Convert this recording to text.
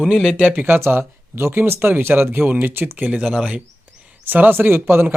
गुणिले त्या पिकाचा जोखीम स्तर विचारात घेऊन निश्चित केले जाणार आहे. सरासरी उत्पादन.